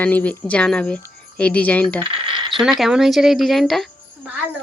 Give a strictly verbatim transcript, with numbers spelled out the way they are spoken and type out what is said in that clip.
জানিবে জানাবে এই ডিজাইনটা। সোনা, কেমন হয়েছে রে এই ডিজাইনটা? ভালো।